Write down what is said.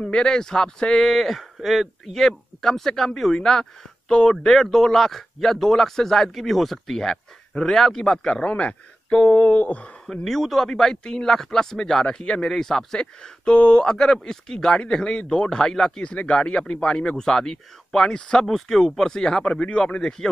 मेरे हिसाब से ये कम से कम भी हुई ना तो 1.5-2 लाख या 2 लाख से ज़ायद की भी हो सकती है, रियाल की बात कर रहा हूँ मैं। तो न्यू तो अभी भाई 3 लाख प्लस में जा रखी है मेरे हिसाब से। तो अगर इसकी गाड़ी देख लें, 2-2.5 लाख की इसने गाड़ी अपनी पानी में घुसा दी, पानी सब उसके ऊपर से। यहाँ पर वीडियो आपने देखी है।